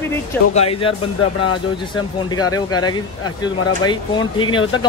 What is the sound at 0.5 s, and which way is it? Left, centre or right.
Speech, left.